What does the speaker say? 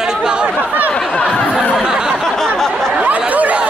Les paroles.